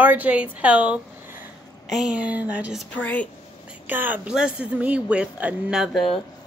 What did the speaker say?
RJ's health. And I just pray that God blesses me with another